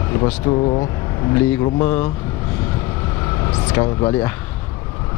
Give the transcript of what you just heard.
Lepas tu beli kurma. Sekarang balik lah.